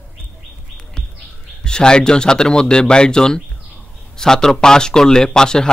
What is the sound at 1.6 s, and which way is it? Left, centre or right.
A man's voice, centre.